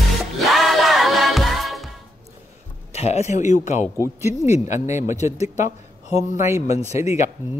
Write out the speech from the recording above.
Thể theo yêu cầu của 9.000 anh em ở trên TikTok, hôm nay mình sẽ đi gặp.